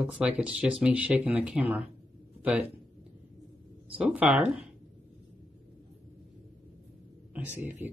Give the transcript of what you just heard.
Looks like it's just me shaking the camera, but so far, I see if you